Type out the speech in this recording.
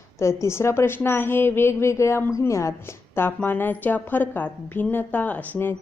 तर तिसरा प्रश्न आहे, वेगवेगळ्या महिन्यात तापमानाच्या फरकात भिन्नता असण्याचे.